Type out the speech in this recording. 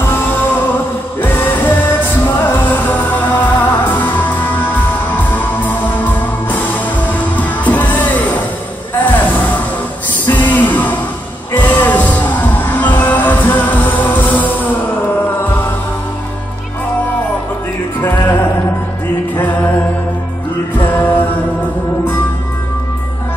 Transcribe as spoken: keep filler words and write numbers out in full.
It's murder. K F C is murder. Oh, but do you care? Do you care? Do you care?